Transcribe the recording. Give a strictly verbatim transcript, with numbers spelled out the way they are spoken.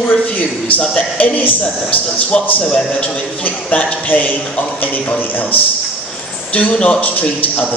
Refuse under any circumstance whatsoever to inflict that pain on anybody else. Do not treat others.